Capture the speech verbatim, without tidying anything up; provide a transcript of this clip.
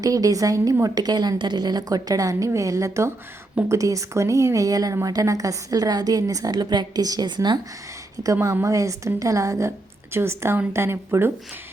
ఈ డిజైన్ని మొట్టికాయలు అంటారు. ఇలా కొట్టడాన్ని వేళ్ళతో ముగ్గు తీసుకొని వేయాలన్నమాట. నాకు అస్సలు రాదు, ఎన్నిసార్లు ప్రాక్టీస్ చేసినా. ఇక మా అమ్మ వేస్తుంటే అలాగా చూస్తూ ఉంటాను ఎప్పుడు.